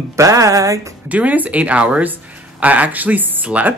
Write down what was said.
Back! During these 8 hours, I actually slept.